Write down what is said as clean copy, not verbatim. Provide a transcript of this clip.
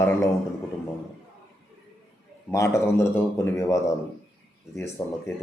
వారంలో ఉంటుంది కుటుంబంలో. మాట తొందరతో కొన్ని వివాదాలు. ద్వితీయ స్థానంలో కేతు.